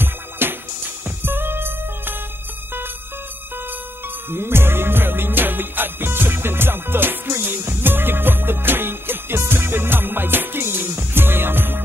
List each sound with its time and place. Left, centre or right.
0.0 s music: right
4.3 s music: right